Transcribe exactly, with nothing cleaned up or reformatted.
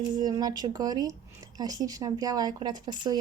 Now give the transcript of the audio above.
Z Machugori, a śliczna biała akurat pasuje.